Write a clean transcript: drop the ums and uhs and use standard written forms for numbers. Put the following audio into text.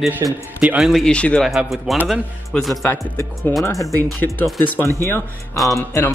The only issue that I have with one of them was the fact that the corner had been chipped off this one here, and